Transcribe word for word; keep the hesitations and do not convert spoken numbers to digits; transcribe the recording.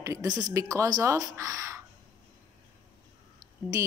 This is because of the